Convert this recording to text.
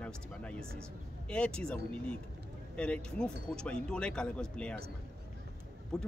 Nayo sidibana yesizwe ethi izawina ileague, and ndifuna uva ucoach uba yintoni ayigale kwezi players, man. But.